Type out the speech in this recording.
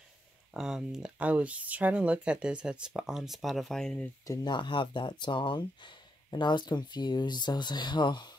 I was trying to look at this on Spotify and it did not have that song. And I was confused. I was like, oh.